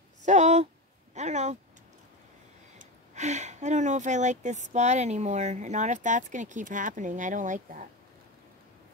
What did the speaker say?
So, I don't know. I don't know if I like this spot anymore. Not if that's going to keep happening. I don't like that.